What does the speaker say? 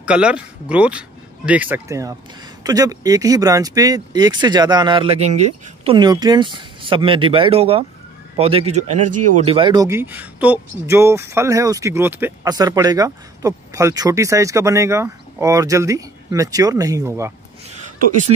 Colour, growth देख सकते हैं आप। तो जब एक ही ब्रांच पे एक से ज़्यादा अनार लगेंगे तो न्यूट्रिएंट्स सब में डिवाइड होगा, पौधे की जो एनर्जी है वो डिवाइड होगी, तो जो फल है उसकी ग्रोथ पे असर पड़ेगा, तो फल छोटी साइज का बनेगा और जल्दी मैच्योर नहीं होगा। तो इसलिए।